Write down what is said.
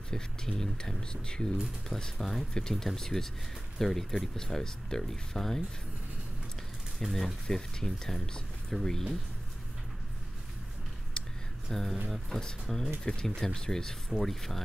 15 times 2 plus 5. 15 times 2 is 30. 30 plus 5 is 35. And then 15 times 3 plus 5. 15 times 3 is 45.